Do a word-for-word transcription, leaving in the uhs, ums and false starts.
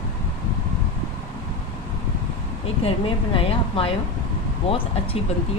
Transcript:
एक घर में बनाया आप मायो बहुत अच्छी बनती है।